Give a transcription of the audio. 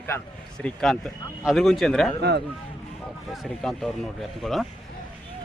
ಶ್ರೀಕಾಂತ್. ಅದ್ರಗುಂಚಿ ಅಂದ್ರೆ? ಓಕೆ, ಶ್ರೀಕಾಂತ್ ಅವ್ರು ನೋಡ್ರಿ ಎತ್ತುಗಳು.